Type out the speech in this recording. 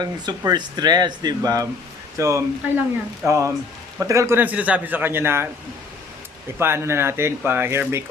Super stress, di ba? So, Okay lang yan. Matagal ko nang sinasabi sa kanya na ipaano na natin, pa hair.